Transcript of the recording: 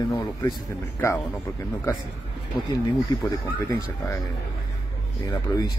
No los precios del mercado, ¿no? Porque no casi no tiene ningún tipo de competencia acá en la provincia.